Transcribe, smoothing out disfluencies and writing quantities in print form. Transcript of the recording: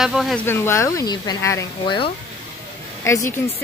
Level has been low and you've been adding oil. As you can see,